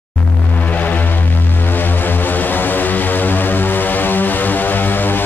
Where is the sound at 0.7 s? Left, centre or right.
Left.